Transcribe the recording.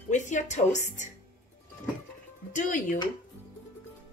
With your toast, do you?